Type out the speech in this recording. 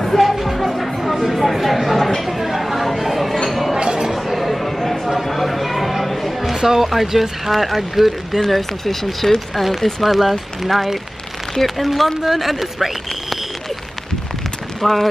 So I just had a good dinner, some fish and chips, and it's my last night here in London and it's raining. But